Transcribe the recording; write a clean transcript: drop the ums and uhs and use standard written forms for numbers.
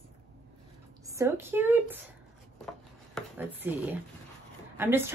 So cute. Let's see. I'm just